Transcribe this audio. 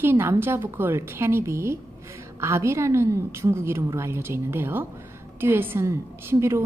특히 남자 보컬 케니비, 아비라는 중국 이름으로 알려져 있는데요. 듀엣은 신비로운.